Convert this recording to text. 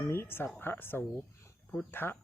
Sabbaso. Buddha.